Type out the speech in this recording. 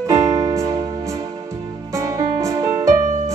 (no speech)